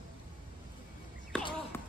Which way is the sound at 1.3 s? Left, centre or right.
Centre.